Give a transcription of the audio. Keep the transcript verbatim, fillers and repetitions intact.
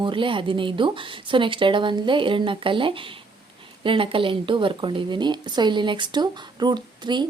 ಮೂರಲೆ ಹದಿನೈದು. So next ಎರಡು ಒಂದಲೇ ಎರಡು ನಾಲ್ಕಲೆ ಎರಡು ನಾಲ್ಕಲೆ ಎಂಟು ಬರ್ಕೊಂಡಿದ್ದೀನಿ. ಸೊ ಇಲ್ಲಿ next root three.